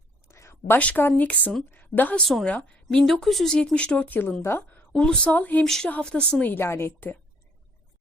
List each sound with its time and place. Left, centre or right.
0.3 s a sound: left
0.8 s a woman's voice: left
3.1 s speech: centre
4.4 s a woman's voice: left
4.9 s speech: centre
5.3 s speech: left
5.6 s speech: centre
6.4 s a woman's voice: left